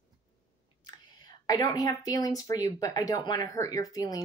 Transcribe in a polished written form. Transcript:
I don't have feelings for you, but I don't want to hurt your feelings.